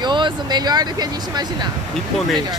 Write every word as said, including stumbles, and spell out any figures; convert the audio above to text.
Melhor do que a gente imaginava. Imponente.